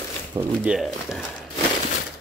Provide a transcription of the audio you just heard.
What do we get?